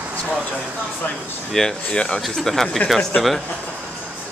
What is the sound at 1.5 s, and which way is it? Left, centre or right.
Speech, centre.